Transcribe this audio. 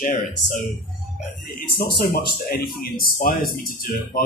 Share it. So it's not so much that anything inspires me to do it.